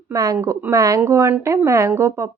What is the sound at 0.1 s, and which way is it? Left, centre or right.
Speech, right.